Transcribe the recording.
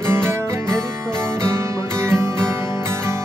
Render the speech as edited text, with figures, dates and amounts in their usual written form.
Down and headed home again.